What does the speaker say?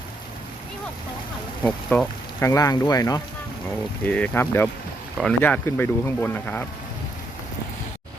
มีหกโต๊ะค่ะ หกโต๊ะข้างล่างด้วยเนาะโอเคครับ เดี๋ยวขออนุญาตขึ้นไปดูข้างบนนะครับ